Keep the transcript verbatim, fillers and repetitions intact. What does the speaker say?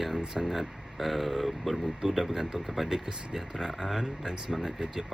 Yang sangat uh, bermutu dan bergantung kepada kesejahteraan dan semangat kerja.